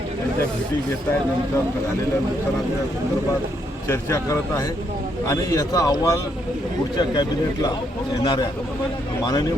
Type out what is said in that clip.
त्यांच्या भेटी घेत आहे, नंतर झालेल्या नुकसानाच्या संदर्भात चर्चा करत आहे आणि याचा अहवाल पुढच्या कॅबिनेटला येणाऱ्या माननीय.